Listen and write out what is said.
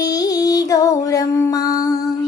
Gauramma.